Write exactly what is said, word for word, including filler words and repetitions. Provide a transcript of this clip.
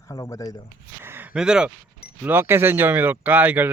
હાલો, બતાવી દો મિત્રો લોકેશન. જો મિત્રો, કાંઈ.